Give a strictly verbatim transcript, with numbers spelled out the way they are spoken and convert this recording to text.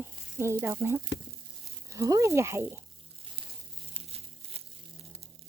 นี่ดอกนึง โอ้ยใหญ่